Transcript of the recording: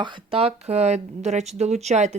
Так, до речі, долучайтеся.